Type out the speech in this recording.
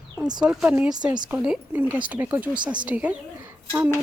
ಒಂದು ಸ್ವಲ್ಪ ನೀರು ಸೇರಿಸ್ಕೊಳ್ಳಿ, ನಿಮ್ಗೆ ಎಷ್ಟು ಬೇಕೋ ಜ್ಯೂಸ್ ಅಷ್ಟಿಗೆ. ಆಮೇಲೆ.